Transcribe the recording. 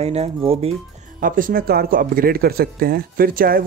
है वो भी। आप इसमें कार को अपग्रेड कर सकते हैं, फिर चाहे।